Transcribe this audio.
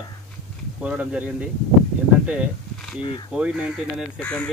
కోరడం జరిగింది. ఏంటంటే ఈ కోవిడ్-19 అనేది సెకండ్.